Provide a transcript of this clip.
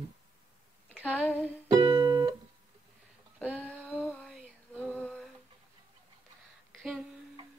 'Cause for you, Lord, can.